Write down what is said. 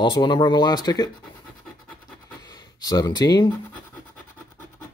Also a number on the last ticket. 17.